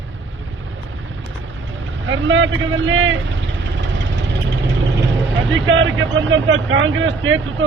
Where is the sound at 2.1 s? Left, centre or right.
Right.